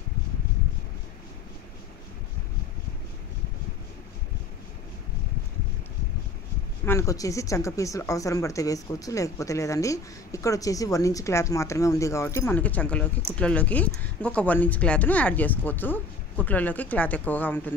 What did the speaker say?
మనకు వచ్చేసి చంక పీసులు అవసరం పడితే వేసుకోవచ్చు, లేకపోతే లేదండి. ఇక్కడ వచ్చేసి 1 ఇంచ్ క్లాత్ మాత్రమే ఉంది కాబట్టి మనకి చంకలోకి కుట్లలోకి ఇంకొక 1 ఇంచ్ క్లాత్ను యాడ్ చేసుకోవచ్చు. కుట్లలోకి క్లాత్ ఎక్కువగా ఉంటుంది.